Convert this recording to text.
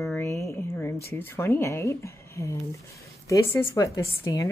In room 228, and this is what the standard